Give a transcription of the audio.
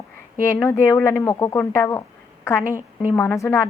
ఎన్నో దేవుళ్ళని మొక్కుకుంటావు, కానీ నీ మనసును.